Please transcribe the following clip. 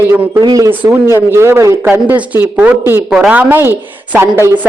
பிள்ளி சூன்யம் ஏவல் கந்திஷ்டி போட்டி பொறாமை சண்டை.